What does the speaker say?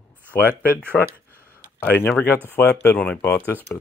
Flatbed truck. I never got the flatbed when I bought this, but